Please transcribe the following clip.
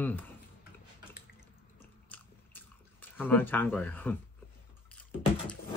慳翻餐具。